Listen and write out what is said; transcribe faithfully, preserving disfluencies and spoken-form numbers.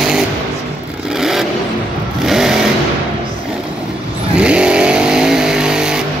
(no speech)